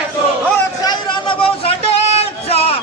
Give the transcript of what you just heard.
Lokshahir Annabhau साठेंचा.